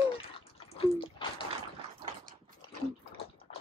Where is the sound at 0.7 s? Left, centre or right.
Centre.